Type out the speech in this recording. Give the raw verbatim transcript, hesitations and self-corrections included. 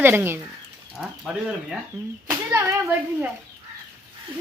தருங்க. ஆ, மறுபடியும் தருமையா? இதெல்லாம் வேணும் வெட்டுங்க.